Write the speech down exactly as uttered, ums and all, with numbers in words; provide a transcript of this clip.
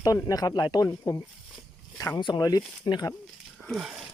ต้นนะครับ หลายต้นผม ถัง สองร้อย ลิตรนะครับ